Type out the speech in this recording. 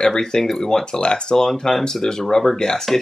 Everything that we want to last a long time. So there's a rubber gasket.